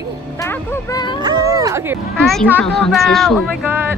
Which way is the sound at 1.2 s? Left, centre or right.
Centre.